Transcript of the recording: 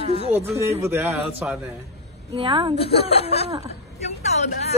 可是我这件衣服等下还要穿呢。你要用到的。